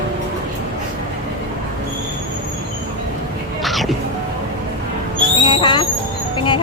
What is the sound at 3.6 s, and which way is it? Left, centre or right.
Music, centre.